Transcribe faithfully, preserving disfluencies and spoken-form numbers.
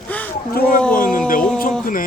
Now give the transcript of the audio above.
조그매 보였는데 엄청 크네.